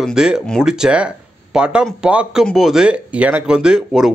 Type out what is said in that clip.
வந்து முடித்தேன். படம் பார்க்கும்போது எனக்கு வந்து ஒரு